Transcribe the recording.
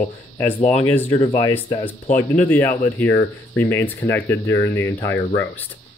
as long as your device that is plugged into the outlet here remains connected during the entire roast.